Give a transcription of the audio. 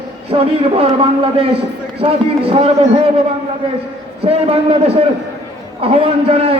স্বনির্ভর বাংলাদেশ, স্বাধীন সার্বভৌম বাংলাদেশ, সেই বাংলাদেশের আহ্বান জানায়।